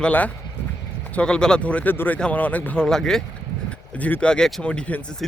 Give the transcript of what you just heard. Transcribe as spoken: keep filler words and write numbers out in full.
বেলা সকালবেলা দৌড়াইতে দৌড়াইতে আমার অনেক ভালো লাগে, যেহেতু আগে একসময় ডিফেন্সে।